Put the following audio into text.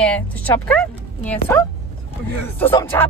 Nie, to jest czapka? Nie, co? To są czapki!